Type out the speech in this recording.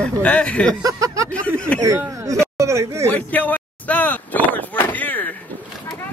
Hey. Hey, like this. Wake your ass up. George, we're here.